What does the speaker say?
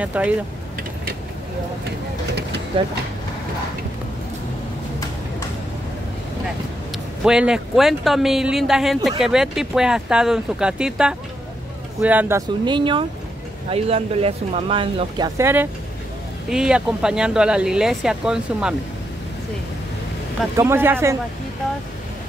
Ha traído. Pues les cuento, mi linda gente, que Betty pues ha estado en su casita cuidando a sus niños, ayudándole a su mamá en los quehaceres y acompañando a la iglesia con su mami. Sí. ¿Cómo se hacen? Vaquitas.